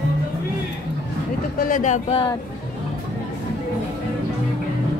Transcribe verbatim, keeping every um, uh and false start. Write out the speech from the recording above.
Ito pala dapat.